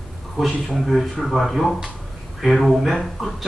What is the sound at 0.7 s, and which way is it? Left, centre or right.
Speech, centre.